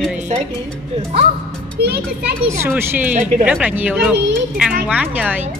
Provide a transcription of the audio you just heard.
Sushi rất là nhiều luôn, ăn quá trời.